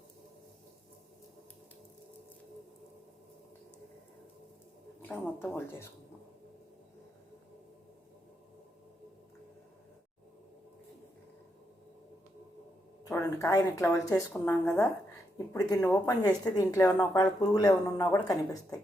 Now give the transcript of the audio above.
ఇట్లా మొత్తం ఒలిచేసుకుందాం. చూడండి, కాయని ఇట్లా ఒలిచేసుకున్నాం కదా. ఇప్పుడు దీన్ని ఓపెన్ చేస్తే దీంట్లో ఏమన్నా ఒకవేళ పురుగులు ఏమైనా ఉన్నా కూడా కనిపిస్తాయి.